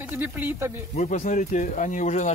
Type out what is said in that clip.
Этими плитами. Вы посмотрите, они уже.